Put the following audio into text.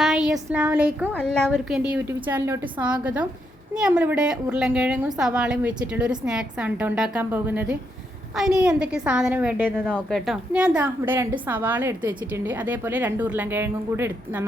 Hi, അസ്സലാമു അലൈക്കും. എല്ലാവർക്കും എന്റെ യൂട്യൂബ് ചാനലിലോട്ട് സ്വാഗതം. ഇനി നമ്മളിവിടെ ഉരുളൻകിഴങ്ങും സവാളയും വെച്ചിട്ടുള്ളൊരു സ്നാക്സാണ് കേട്ടോ ഉണ്ടാക്കാൻ പോകുന്നത്. അതിന് എന്തൊക്കെ സാധനം വേണ്ടതെന്ന് നോക്കാം കേട്ടോ. ഞാൻ ദാ ഇവിടെ രണ്ട് സവാള എടുത്ത് വെച്ചിട്ടുണ്ട്. അതേപോലെ രണ്ട് ഉരുളൻകിഴങ്ങും കൂടെ എടുത്ത്.